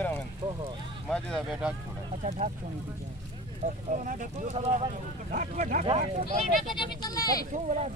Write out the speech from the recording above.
ماجد بے ڈھک چھوڑا۔ اچھا، ڈھک چھوڑی پیچھے۔